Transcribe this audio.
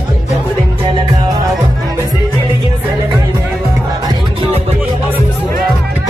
Da kuɗin talakawa ba, bai sai jirgin salakai ba, a Ingila bai yi asusu ba.